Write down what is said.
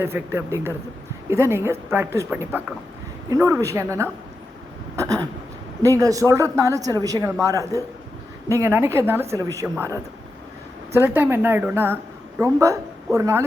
Effect அப்படிங்கிறது. இதை நீங்கள் ப்ராக்டிஸ் பண்ணி பார்க்கணும். இன்னொரு விஷயம் என்னென்னா, நீங்கள் சொல்கிறதுனால சில விஷயங்கள் மாறாது, நீங்கள் நினைக்கிறதுனால சில விஷயம் மாறாது. சில டைம் என்ன ஆகிடும்னா, ரொம்ப ஒரு நாளைக்கு.